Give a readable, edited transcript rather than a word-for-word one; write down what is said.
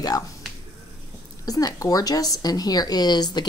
Go. Isn't that gorgeous? And here is the